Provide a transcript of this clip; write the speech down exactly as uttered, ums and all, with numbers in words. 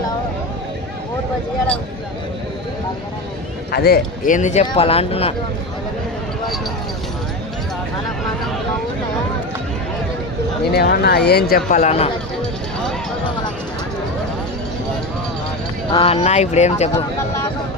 అదే ఏంది చెప్పాలా అంటున్నా. నేనేమన్నా ఏం చెప్పాలన్నా? అన్నా ఇప్పుడు ఏం చెప్పు.